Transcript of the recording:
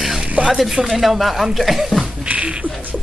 Pass it for me now, man. I'm trying.